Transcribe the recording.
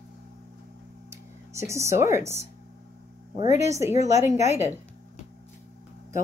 Six of Swords. Where it is that you're led and guided. Go.